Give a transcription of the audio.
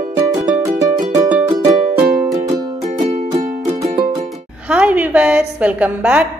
Hi viewers, welcome back.